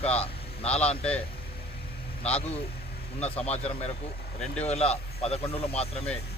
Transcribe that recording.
నాలా అంటే నాకు ఉన్న సమాచారం మేరకు 2011లో మాత్రమే.